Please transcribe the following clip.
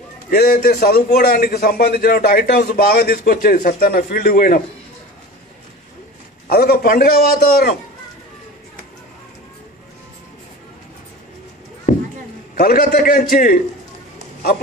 ఏదైతే చదువుకోవడానికి సంబంధించిన ఐటమ్స్ బాగా తీసుకొచ్చేది సత్తన్న ఫీల్డ్కి పోయినప్పుడు. అదొక పండుగ వాతావరణం. కలకత్తాకించి.